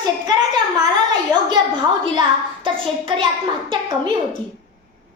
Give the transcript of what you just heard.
शेतकऱ्याच्या मालाला योग्य भाव दिला तर शेतकरी आत्महत्या कमी होतील.